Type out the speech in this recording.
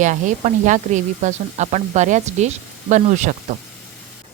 आहे, पण ह्या ग्रेव्हीपासून आपण बऱ्याच डिश बनवू शकतो.